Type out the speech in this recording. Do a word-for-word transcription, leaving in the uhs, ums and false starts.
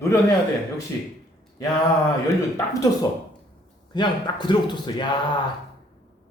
노련해야 돼, 역시. 야, 연륜 딱 붙었어. 그냥 딱 그대로 붙었어. 야.